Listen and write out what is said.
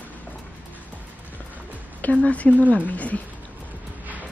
¿Qué anda haciendo la Missy?